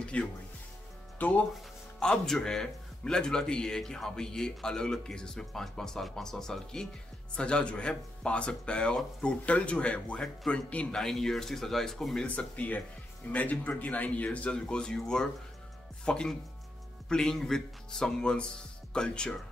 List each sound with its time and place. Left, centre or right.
0.0 s speech: centre
1.1 s music: left
2.0 s speech: centre
11.0 s a man's voice: centre
12.3 s speech: left